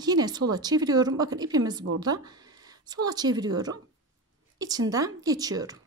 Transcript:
Yine sola çeviriyorum. Bakın ipimiz burada. Sola çeviriyorum. İçinden geçiyorum.